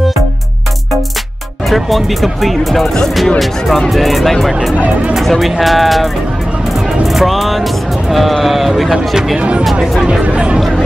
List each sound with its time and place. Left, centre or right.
1.7 s speech: centre
7.2 s speech: centre
8.9 s speech: centre